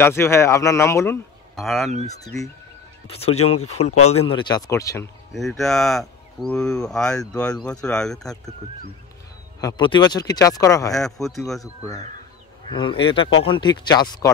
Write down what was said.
চাষি ভাই, আপনার নাম বলুন। হারান মিস্ত্রি। সূর্যমুখী ফুল কতদিন ধরে চাষ করছেন? এটা আজ 10 বছর আগে থাকতে করছি। হ্যাঁ, প্রতি বছর কি চাষ করা হয়? হ্যাঁ, প্রতি বছর করা হয়। এটা কখন ঠিক চাষ করা?